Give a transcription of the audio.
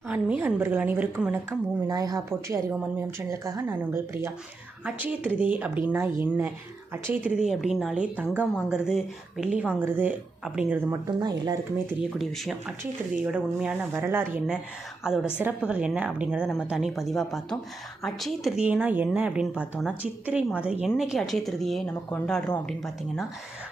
ஆன்மீக அன்பர்கள் அனைவருக்கும் வணக்கம். ஓம் விநாயகா போற்றி. அறிவோம் ஆன்மீகம் சேனலுக்காக நான் உங்கள் பிரியா. அட்சய திருதியை அப்படின்னா என்ன? அட்சய திருதியை அப்படின்னாலே தங்கம் வாங்குறது, வெள்ளி வாங்குறது அப்படிங்கிறது மட்டும்தான் எல்லாருக்குமே தெரியக்கூடிய விஷயம். அட்சய திருதியோட உண்மையான வரலாறு என்ன, அதோட சிறப்புகள் என்ன அப்படிங்கிறத நம்ம தனி பதிவாக பார்த்தோம். அட்சய திருதியைனா என்ன அப்படின்னு பார்த்தோம்னா, சித்திரை மாதம் என்னைக்கு அட்சய திருதியை நம்ம கொண்டாடுறோம் அப்படின்னு பார்த்தீங்கன்னா,